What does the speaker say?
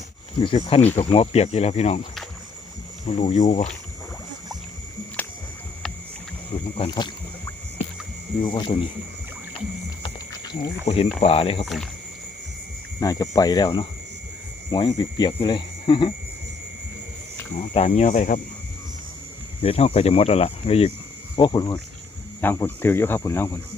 รู้สึกคันนี้ก็หัวเปียกอยู่แล้วพี่น้อง บ่รู้อยู่บ่ ลุ้นนำกันครับ อยู่บ่ตัวนี้ โอ้ บ่เห็นปลาเลยครับผม น่าจะไปแล้วเนาะ หัวยังเปียกๆ อยู่เลย เอาตามเหยื่อไปครับ เบ็ดเฮาก็จะหมดแล้วล่ะ เหลืออีก โอ้ พุ่น พุ่น หลังพุ่น ถืกอยู่ครับ พุ่น หลังพุ่น